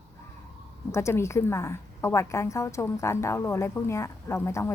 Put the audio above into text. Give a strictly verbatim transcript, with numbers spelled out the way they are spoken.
มันก็จะมีขึ้นมา ประวัติการเข้าชมการดาวน์โหลดอะไรพวกนี้เราไม่ต้องไป